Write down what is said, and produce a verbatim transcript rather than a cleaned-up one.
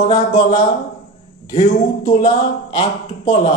গলা, ঢেউ তোলা আটপলা।